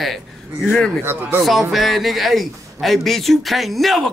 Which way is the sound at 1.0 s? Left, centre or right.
Right.